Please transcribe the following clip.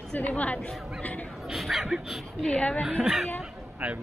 So do you have any idea? I have